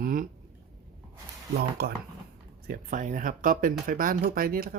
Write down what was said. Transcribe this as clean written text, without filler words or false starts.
ลองก่อน เสียบไฟนะครับ ก็เป็นไฟบ้านทั่วไปนี่แหละครับ